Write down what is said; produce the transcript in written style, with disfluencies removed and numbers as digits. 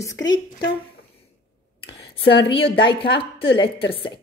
Scritto Sanrio Die Cut Letter Set.